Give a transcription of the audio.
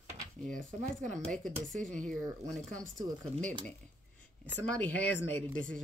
Yeah, somebody's going to make a decision here when it comes to a commitment. Somebody has made a decision.